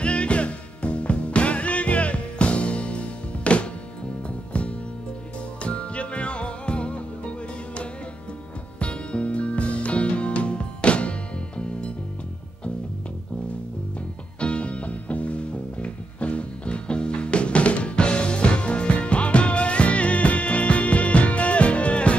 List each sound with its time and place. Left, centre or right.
0.0 s music: left
14.4 s music: left